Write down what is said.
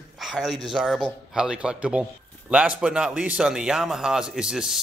Highly desirable, highly collectible. Last but not least on the Yamahas is this